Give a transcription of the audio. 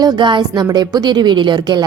Hello guys, നമ്മുടെ പുതിയൊരു വീഡിയോയിലേക്ക്.